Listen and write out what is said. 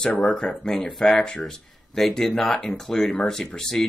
Several aircraft manufacturers, they did not include emergency procedures.